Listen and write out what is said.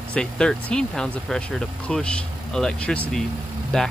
say 13 pounds of pressure to push electricity back.